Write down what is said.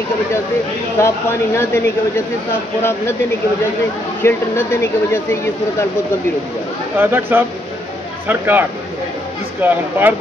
की वजह से, साफ पानी न देने की वजह से, साफ खुराक न देने की वजह से, शेल्टर न देने की वजह से ये सूरत हाल बहुत गंभीर होती जा रही है। डॉक्टर साहब, सरकार जिसका हम बार।